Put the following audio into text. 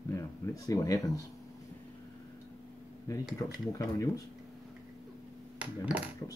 Now, let's see what happens. Now you can drop some more colour on yours. You go, mate. Drop